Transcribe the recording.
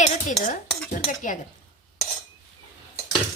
ಇರುತ್ತೆ ಇದು, ಒಂಚೂರು ಗಟ್ಟಿ ಆಗುತ್ತೆ.